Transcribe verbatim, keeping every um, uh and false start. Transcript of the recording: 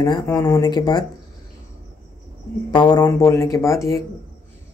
On होने के बाद, पावर ऑन बोलने के बाद ये।